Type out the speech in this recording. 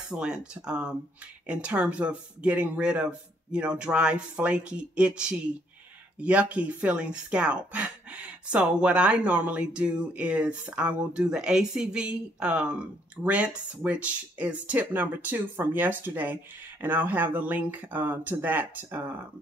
Excellent in terms of getting rid of, you know, dry, flaky, itchy, yucky feeling scalp. So what I normally do is I will do the ACV rinse, which is tip number 2 from yesterday, and I'll have the link to that.